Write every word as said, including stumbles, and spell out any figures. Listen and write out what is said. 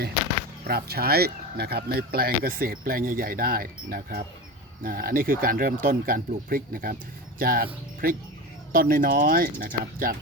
ปรับใช้นะครับในแปลงเกษตรแปลงใหญ่ ๆ ได้นะครับ นะอันนี้คือการเริ่มต้นการปลูกพริกนะครับ จากพริก ต้นน้อยๆนะครับจาก